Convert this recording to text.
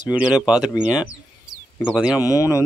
வீடியோலேயே பார்த்துருப்பீங்க. இப்போ பார்த்தீங்கன்னா 3 வந்து.